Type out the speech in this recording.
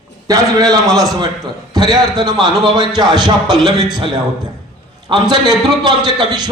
त्याच वेळेला मला असं वाटतं, खऱ्या अर्थानं महानुभावांच्या आशा पल्लवित झाल्या होत्या. आमचं नेतृत्व आमचे कवीश्वर.